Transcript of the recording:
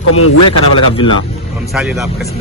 Kòman ou wè kanaval la k ap vin la? M salye laprès.